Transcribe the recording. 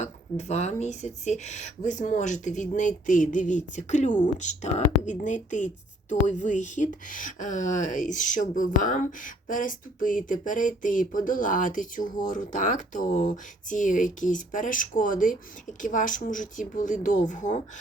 2 місяці, ви зможете віднайти, дивіться, ключ, так, віднайти той вихід, щоб вам переступити, перейти, подолати цю гору, так, то ці якісь перешкоди, які в вашому житті були довго.